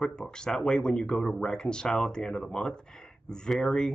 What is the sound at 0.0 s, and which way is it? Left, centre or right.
Speech, centre.